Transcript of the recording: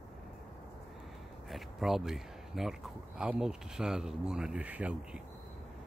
That's probably not almost the size of the one I just showed you.